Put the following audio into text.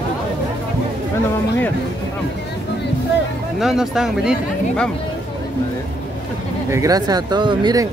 Bueno, vamos a ir. Vamos. No, no están, venite, vamos. Gracias a todos. Miren.